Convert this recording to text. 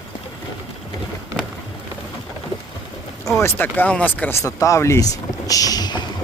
Ось така у нас красота в лісі.